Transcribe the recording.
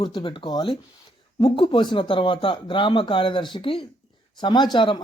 గుర్తుపెట్టుకోవాలి. ముగ్గు పోసిన తర్వాత గ్రామ కార్యదర్శికి సమాచారం.